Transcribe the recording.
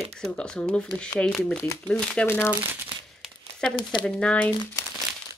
So we've got some lovely shading with these blues going on. 779.